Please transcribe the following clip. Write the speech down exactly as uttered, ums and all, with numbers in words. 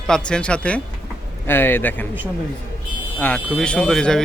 পাচ্ছেন সাথে। এই দেখেন, খুবই সুন্দর। আহ, খুবই সুন্দর হিজাবি।